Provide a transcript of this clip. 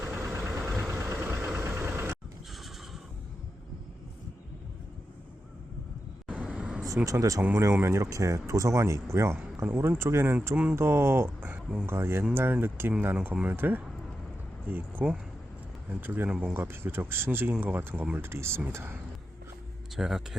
순천대 정문에 오면 이렇게 도서관이 있고요. 약간 오른쪽에는 좀 더 뭔가 옛날 느낌 나는 건물들이 있고, 왼쪽에는 뭔가 비교적 신식인 것 같은 건물들이 있습니다. 제가